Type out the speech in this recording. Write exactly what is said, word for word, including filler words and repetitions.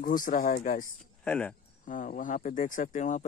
घुस रहा है गाइस, है ना। हाँ वहाँ पे देख सकते हैं, वहाँ पे।